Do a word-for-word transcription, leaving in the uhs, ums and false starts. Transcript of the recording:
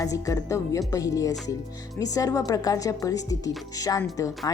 माझे कर्तव्य पहिले असेल. मी सर्व प्रकारच्या परिस्थितीत शांत.